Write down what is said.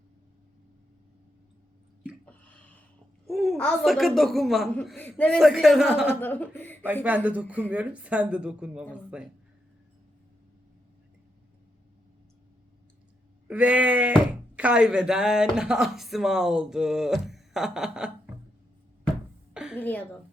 Almadım. Sakın dokunma. Nefesimi Sakın ha. almadım. Bak ben de dokunmuyorum, sen de dokunma masaya. Ve kaybeden Aysima oldu. Biliyordum.